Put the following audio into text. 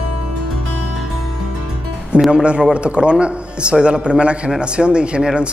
Mi nombre es Roberto Corona, soy de la primera generación de ingeniero en